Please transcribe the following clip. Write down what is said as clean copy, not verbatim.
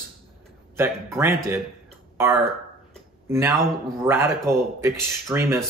That, granted, are now radical extremist.